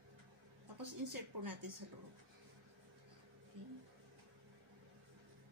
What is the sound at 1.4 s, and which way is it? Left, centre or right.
Speech, right.